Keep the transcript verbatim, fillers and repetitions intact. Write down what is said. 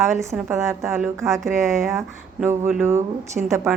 కావలసిన పదార్థాలు కాకరకాయ, నువ్వులు, చింతపండు.